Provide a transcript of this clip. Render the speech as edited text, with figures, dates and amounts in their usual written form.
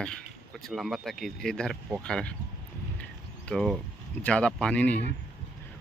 कुछ लंबा तक इधर पोखर है, तो ज़्यादा पानी नहीं है।